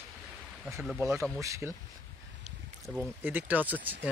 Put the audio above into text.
আসলে বলাটা মুশকিল। এবং এদিকটা হচ্ছে।